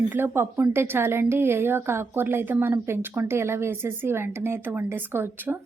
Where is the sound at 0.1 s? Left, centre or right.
Right.